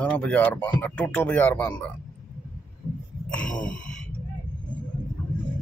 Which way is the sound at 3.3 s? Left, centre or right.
Centre.